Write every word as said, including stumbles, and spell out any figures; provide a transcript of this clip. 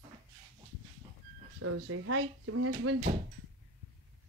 So say hi to my husband.